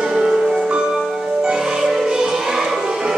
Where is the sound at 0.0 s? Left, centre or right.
Centre.